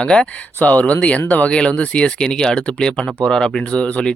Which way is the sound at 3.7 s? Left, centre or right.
Left.